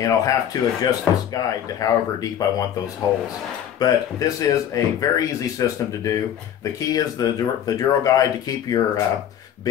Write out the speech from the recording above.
And I'll have to adjust this guide to however deep I want those holes. But this is a very easy system to do. The key is the drill guide to keep your